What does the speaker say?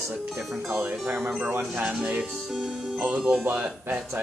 Like different colors. I remember one time all the Goldbats I